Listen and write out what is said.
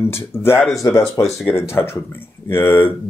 That is the best place to get in touch with me.